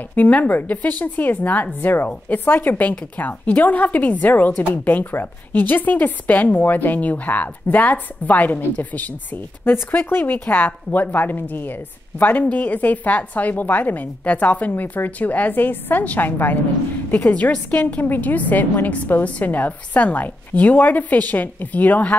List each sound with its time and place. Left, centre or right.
0.1 s speech: left